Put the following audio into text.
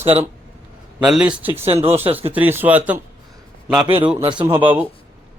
నమస్కారం. నల్లీస్ chicks and రోస్టర్స్కి తిరిగి స్వాగతం. నా పేరు నరసింహబాబు.